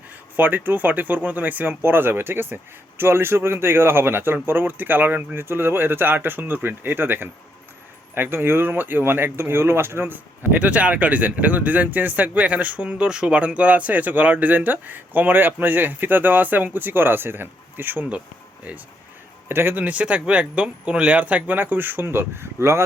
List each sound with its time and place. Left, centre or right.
0.3 s speech: right
10.6 s speech: centre
19.5 s speech: right